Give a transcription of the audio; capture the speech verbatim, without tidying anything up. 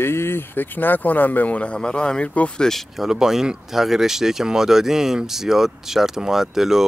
ای فکر نکنم بمونه، همه رو امیر گفتش که حالا با این تغییر رشته که ما دادیم زیاد شرط معدل و.